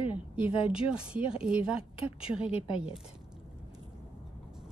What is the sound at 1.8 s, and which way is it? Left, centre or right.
Speech, centre.